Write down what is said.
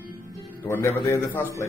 They were never there in the first place.